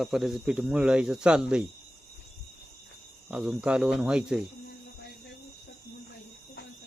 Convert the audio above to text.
चपात्याचं पीठ मळायचं चाललंय, अजून कालवण व्हायचंय.